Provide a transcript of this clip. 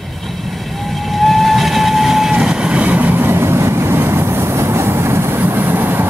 (no speech)